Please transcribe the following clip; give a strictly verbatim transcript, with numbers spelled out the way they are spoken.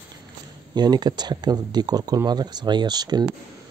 يعني كتحكم في الديكور، كل مرة كتغير شكل.